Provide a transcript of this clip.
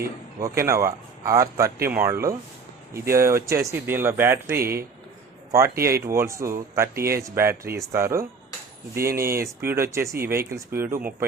Okinawa R30 model. ఇది వచ్చేసి దీనిలో battery 48 volts 30 Ah battery ఇస్తారు. దీని స్పీడ్ వచ్చేసి ఈ వెహికల్ స్పీడ్ 30.